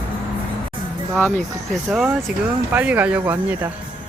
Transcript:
마음이 급해서 지금 빨리 가려고 합니다.